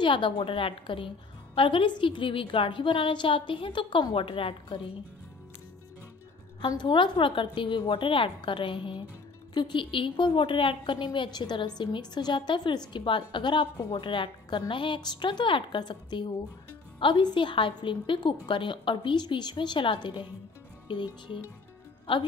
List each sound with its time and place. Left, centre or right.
0.0 s a woman's voice: left
6.8 s a woman's voice: left
9.5 s a woman's voice: left
11.3 s a woman's voice: left
12.9 s a woman's voice: left